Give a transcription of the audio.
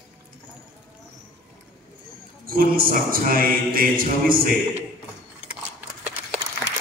คุณศักดิ์ชัยเตชะวิเศษ